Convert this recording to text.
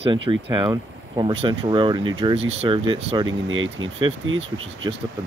Century town. Former Central Railroad in New Jersey served it starting in the 1850s, which is just up in